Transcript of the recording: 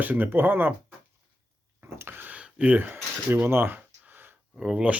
Непогана. І вона влаштовує.